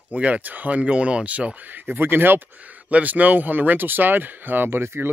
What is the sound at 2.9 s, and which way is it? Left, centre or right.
Speech, right.